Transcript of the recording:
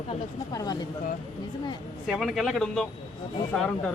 కళ్ళు వచ్చినా పర్వాలేదు, నిజమే. 7 కల్లా అక్కడ ఉందాం, సార్ ఉంటారు.